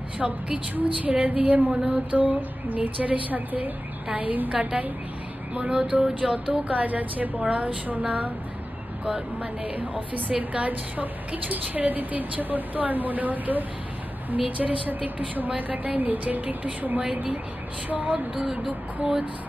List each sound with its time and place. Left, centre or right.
0.2 s speech: centre
0.7 s a woman's voice: right
4.5 s a woman's voice: right
5.5 s a sound: right
6.7 s a woman's voice: right
8.0 s a sound: right
9.8 s a woman's voice: right
18.3 s speech: centre